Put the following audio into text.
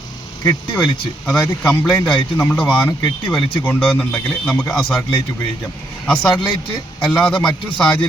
കെട്ടി വലിച്ച്, അതായത് കംപ്ലൈന്റ് ആയിട്ട് നമ്മുടെ വാഹനം കെട്ടി വലിച്ച് കൊണ്ടുവന്നുണ്ടെങ്കിൽ നമുക്ക് അസാർഡ് ലൈറ്റ് ഉപയോഗിക്കാം. അസാർഡ് ലൈറ്റ് അല്ലാതെ മറ്റു സാഹചര്യം.